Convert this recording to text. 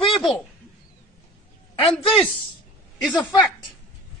People. And this is a fact.